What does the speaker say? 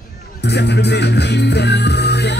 Definitely from.